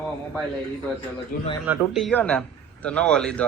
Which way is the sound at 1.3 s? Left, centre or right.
Left.